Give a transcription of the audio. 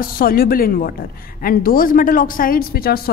Soluble in water, and those metal oxides which are